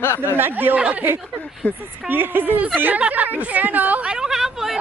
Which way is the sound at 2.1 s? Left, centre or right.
Right.